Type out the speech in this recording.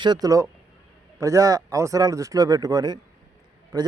భవిష్యత్తులో ప్రజా అవసరాలు దృష్టిలో పెట్టుకొని.